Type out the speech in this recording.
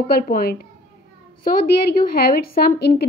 Focal point. So there you have it, some